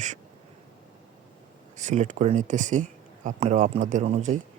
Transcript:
Select করে নিতেছি, আপনারাও আপনাদের অনুযায়ী।